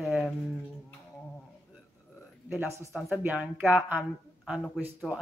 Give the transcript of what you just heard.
della sostanza bianca hanno questo.